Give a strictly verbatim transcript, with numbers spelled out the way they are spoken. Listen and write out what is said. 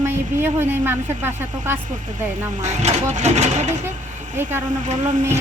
মেয়ে বিয়ে হয় নাই, মানুষের বাসা তো কাজ করতে দেয় না মা, একটা বদলাম দেখে এই কারণে বললো মেয়ে।